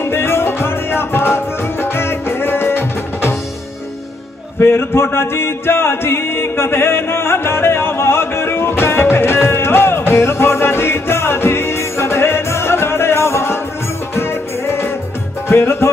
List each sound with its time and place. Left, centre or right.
0.0 s music: left
4.6 s music: left